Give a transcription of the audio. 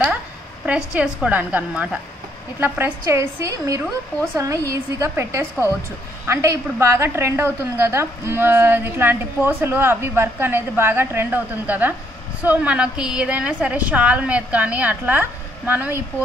Press చేసుకోవడానికి అనమాట. ఇట్లా ప్రెస్ చేసి మీరు పూసల్ని ఈజీగా పెట్టేసుకోవచ్చు. అంటే ఇప్పుడు బాగా ట్రెండ్ అవుతుంది కదా ఇట్లాంటి పూసలు అవి వర్క్ అనేది బాగా ట్రెండ్ అవుతుంది కదా. సో మనకి ఏదైనా సరే షాల్ మీద కానీ అట్లా మనం ఈ